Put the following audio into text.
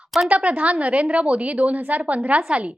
पंतप्रधान नरेंद्र मोदी 2015 साली.